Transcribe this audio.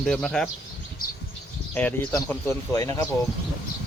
เดิมนะครับ แอร์ดิจิตอลคอนโซลสวยนะครับผม